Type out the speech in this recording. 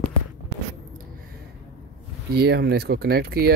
ये हमने इसको कनेक्ट किया।